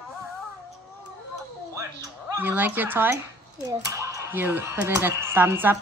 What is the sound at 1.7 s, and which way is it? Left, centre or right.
Speech, centre.